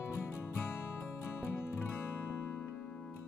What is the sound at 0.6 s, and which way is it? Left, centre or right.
Music, left.